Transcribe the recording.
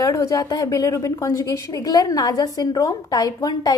हो जाता है bilirubin conjugation. Crigler Najjar syndrome type 1, type